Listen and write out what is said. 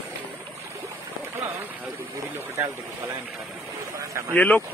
बूढ़ी लोग डाल दे। ये लोग।